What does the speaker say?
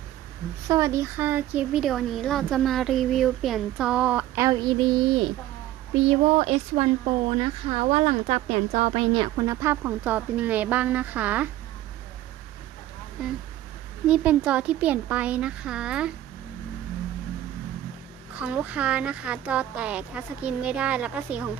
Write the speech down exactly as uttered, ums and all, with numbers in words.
สวัสดีค่ะ คลิปวิดีโอนี้เราจะมารีวิวเปลี่ยนจอ แอล อี ดี vivo เอส วัน Pro นะคะ ว่าหลังจากเปลี่ยนจอไปเนี่ย คุณภาพของจอเป็นยังไงบ้างนะคะ นี่เป็นจอที่เปลี่ยนไปนะคะ ของลูกค้านะคะ จอแตกทัชสกรีนไม่ได้แล้วก็สีของ